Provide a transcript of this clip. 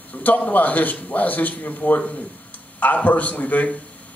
So we talked about history. Why is history important? And I personally think